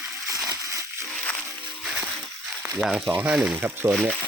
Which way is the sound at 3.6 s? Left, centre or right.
Right.